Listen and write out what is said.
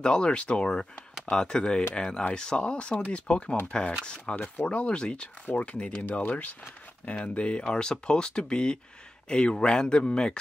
Dollar store today, and I saw some of these Pokemon packs. They're $4 each, 4 Canadian dollars, and they are supposed to be a random mix.